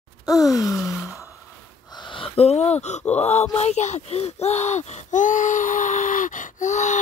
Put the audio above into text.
Oh my God! Ah, ah, ah.